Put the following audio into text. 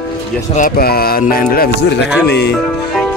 Biashara hapa naendelea vizuri, lakini.